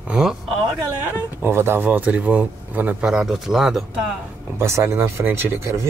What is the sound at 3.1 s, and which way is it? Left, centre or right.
Speech, centre.